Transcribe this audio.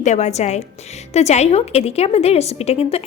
দেওয়া যায়। তো যাই হোক, এদিকে আমাদের রেসিপিটা কিন্তু